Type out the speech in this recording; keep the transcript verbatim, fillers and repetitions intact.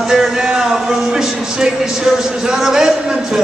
There now from Mission Safety Services out of Edmonton.